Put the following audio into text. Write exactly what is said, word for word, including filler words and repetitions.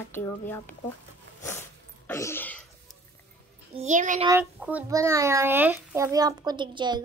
हूँ अभी आपको। ये मैंने खुद बनाया है, ये अभी आपको दिख जाएगा।